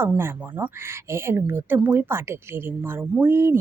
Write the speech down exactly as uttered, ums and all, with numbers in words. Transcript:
နံ့ပေါ့နော်။အဲအဲ့လိုမျိုးသစ်မွှေးပါတစ်ကလေးတွေမမတို့မွှေးနေ။